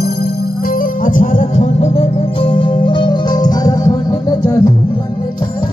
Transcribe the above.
झारखंड में जरूर।